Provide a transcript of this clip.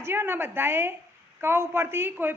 આજે ને બધાએ ક ઉપરથી કોઈ.